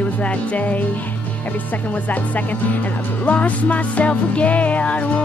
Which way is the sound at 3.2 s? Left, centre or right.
Left.